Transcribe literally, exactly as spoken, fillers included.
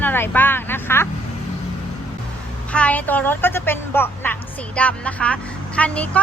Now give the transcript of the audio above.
อะไรบ้างนะคะ ภายในตัวรถก็จะเป็นเบาะหนังสีดำนะคะ คันนี้ก็